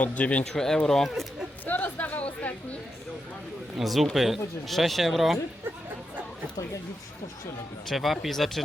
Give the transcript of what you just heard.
Od 9 euro. Kto rozdawał ostatni? Zupy 6 euro. Cevapi zaczyna.